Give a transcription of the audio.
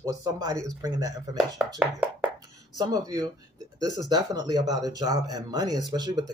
Or somebody is bringing that information to you. Some of you, this is definitely about a job and money, especially with the